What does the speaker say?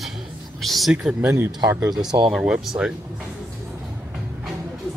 Secret menu tacos I saw on their website.